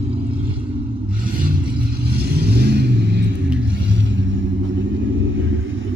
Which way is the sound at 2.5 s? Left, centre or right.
Right.